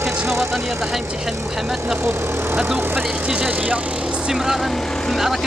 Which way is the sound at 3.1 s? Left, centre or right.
Centre.